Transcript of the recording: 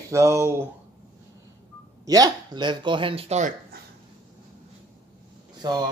So yeah, let's go ahead and start. So